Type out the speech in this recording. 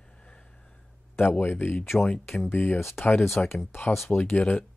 That way the joint can be as tight as I can possibly get it.